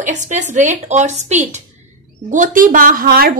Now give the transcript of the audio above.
Express rate or speed, গতি বা হার।